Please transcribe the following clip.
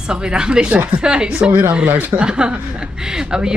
सबै राम्रै लाग्छ हैन? सबै राम्रो लाग्छ। अब।